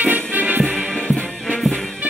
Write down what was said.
(no speech)